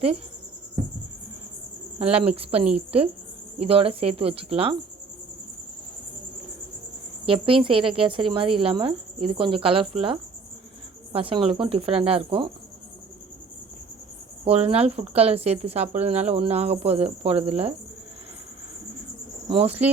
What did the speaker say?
நல்லா மிக்ஸ் பண்ணிக்கிட்டு இதோட சேர்த்து வச்சுக்கலாம். எப்பயும் செய்கிற கேசரி மாதிரி இல்லாமல் இது கொஞ்சம் கலர்ஃபுல்லாக பசங்களுக்கும் டிஃப்ரெண்ட்டாக இருக்கும். ஒரு நாள் ஃபுட் கலர் சேர்த்து சாப்பிட்றதுனால ஒன்றும் ஆக போகிறதில்ல. மோஸ்ட்லி.